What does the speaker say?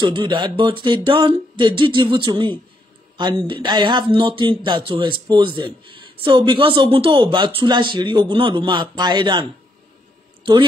To do that, but they did evil to me, and I have nothing that to expose them. So because ogun tó o bá tú láṣìírí, ogun náà ló máa pa ẹ́ dànù. Torí.